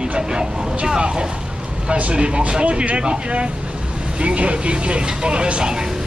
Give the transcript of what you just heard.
20条，100块，泰式柠檬香卷100。紧客紧客，我都欲送的。